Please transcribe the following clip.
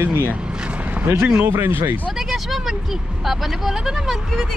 नहीं है। No French fries. वो देख यशमा मंकी, पापा ने बोला था ना मंकी भी।